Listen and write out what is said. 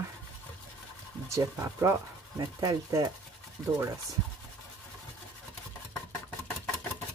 Gjitha pra me tel të dorës.